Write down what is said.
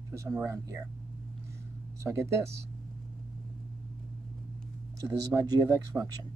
So somewhere around here. So I get this. So this is my g of x function.